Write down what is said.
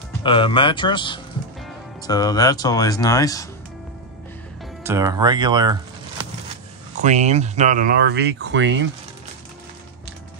A mattress, so that's always nice. It's a regular queen, not an RV queen.